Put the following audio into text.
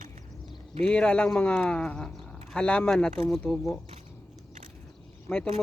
Bihira lang mga halaman na tumutubo. May